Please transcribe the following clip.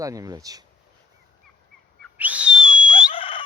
Za nim leci.